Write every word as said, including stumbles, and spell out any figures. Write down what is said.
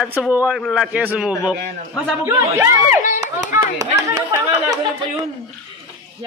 Subukan lalaki sumubok. Masabog yun! Ay, hindi, tanga, nagano pa yun.